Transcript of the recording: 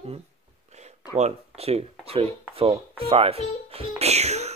1, 2, 3, 4, 5.